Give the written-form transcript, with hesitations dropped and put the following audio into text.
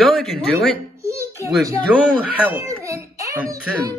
Joey can do it with your help. Too.